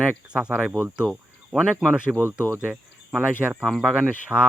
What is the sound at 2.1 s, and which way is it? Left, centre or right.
Speech, right.